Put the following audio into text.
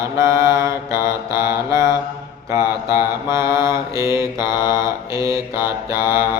Katara katamā ekā? Ekacca